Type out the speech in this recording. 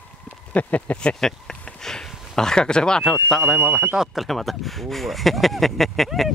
Alkaako se vanhouttaa olemaan vähän tottelematon? Kuule.